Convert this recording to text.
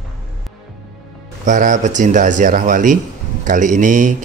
Para pecinta ziarah wali, kali ini